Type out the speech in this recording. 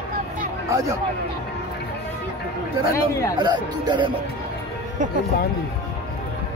आ जा। तेरा नाम, अरे तू डरे मत।